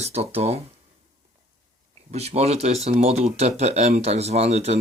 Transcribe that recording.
Jest to. Być może to jest ten moduł TPM, tak zwany ten.